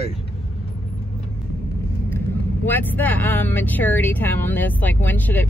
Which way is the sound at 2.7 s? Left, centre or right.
Centre.